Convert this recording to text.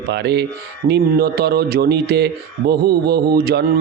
পারে। নিম্নতর যোনিতে বহু বহু জন্ম।